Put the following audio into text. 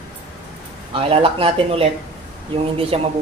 Ila-lock natin ulit yung hindi siya mabubukas.